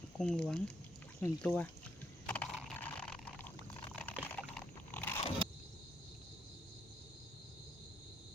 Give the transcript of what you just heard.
กุ้งหลวงหนึ่งตัว